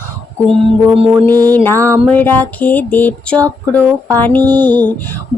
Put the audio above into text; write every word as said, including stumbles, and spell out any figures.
কুম্ভমণি নাম রাখে দেবচক্র পাণি।